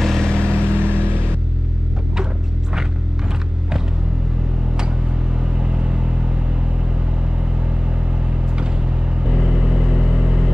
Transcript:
(no speech)